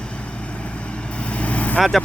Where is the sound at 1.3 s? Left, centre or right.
Left.